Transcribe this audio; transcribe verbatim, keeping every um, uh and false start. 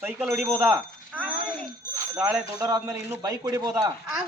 Cycle ಹೊಡಿಬೋದಾ? ನಾಳೆ ದೊಡ್ಡವರಾದ್ಮೇಲೆ ಇನ್ನೂ bike ಹೊಡಿಬೋದಾ?